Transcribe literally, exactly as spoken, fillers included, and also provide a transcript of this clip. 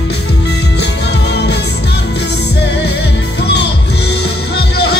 You know it's not the same. Come on, clap your hands.